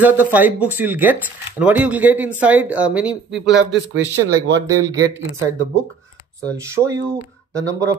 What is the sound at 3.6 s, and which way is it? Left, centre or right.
Speech, right.